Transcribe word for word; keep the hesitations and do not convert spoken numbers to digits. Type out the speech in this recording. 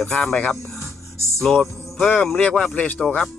ข้ามไปครับ โหลดเพิ่มเรียกว่า Play Store ครับ